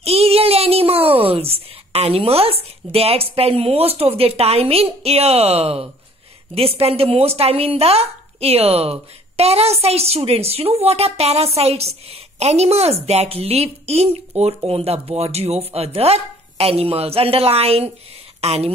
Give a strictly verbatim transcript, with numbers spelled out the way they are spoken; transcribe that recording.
Aerial animals. Animals that spend most of their time in air. They spend the most time in the air. Parasites, students. You know what are parasites? Animals that live in or on the body of other animals. Underline. Animals.